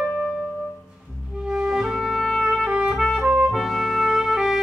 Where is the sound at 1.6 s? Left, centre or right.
Centre.